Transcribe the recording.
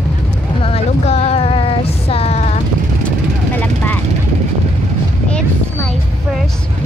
Mga lugar sa Balamban. It's my first